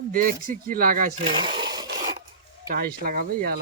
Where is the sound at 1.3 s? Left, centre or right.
Centre.